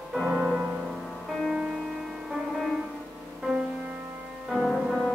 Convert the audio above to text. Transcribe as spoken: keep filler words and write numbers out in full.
(no speech)